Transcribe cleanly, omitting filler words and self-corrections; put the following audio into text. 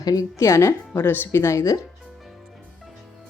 ஹெல்த்தியான ஒரு ரெசிபி தான் இது.